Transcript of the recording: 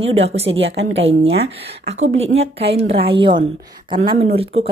Ini udah aku sediakan kainnya. Aku belinya kain rayon karena menurutku